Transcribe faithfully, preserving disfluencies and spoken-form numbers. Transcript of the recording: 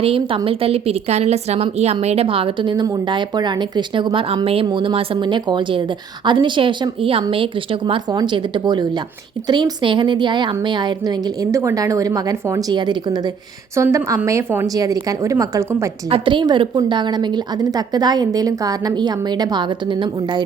ആരെയും തമ്മിൽ തല്ലി പിരിക്കാനുള്ള ശ്രമം ഈ അമ്മയുടെ ഭാഗത്തു നിന്നും ഉണ്ടായപ്പോഴാണ് കൃഷ്ണകുമാർ അമ്മയെ മൂന്ന് മാസം മുന്നേ കോൾ ചെയ്തത്. അതിനുശേഷം ഈ അമ്മയെ കൃഷ്ണകുമാർ ഫോൺ ചെയ്തിട്ട് പോലുമില്ല. ഇത്രയും സ്നേഹനിധിയായ അമ്മയായിരുന്നുവെങ്കിൽ എന്തുകൊണ്ടാണ് ഒരു മകൻ ഫോൺ ചെയ്യാതിരിക്കുന്നത്? സ്വന്തം അമ്മയെ ഫോൺ ചെയ്യാതിരിക്കാൻ ഒരു മക്കൾക്കും പറ്റില്ല. അത്രയും വെറുപ്പുണ്ടാകണമെങ്കിൽ അതിന് തക്കതായ എന്തെങ്കിലും കാരണം ഈ അമ്മയുടെ ഭാഗത്തു നിന്നും ഉണ്ടായി.